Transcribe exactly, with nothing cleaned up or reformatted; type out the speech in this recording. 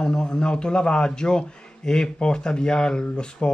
Un, un autolavaggio e porta via lo sporco.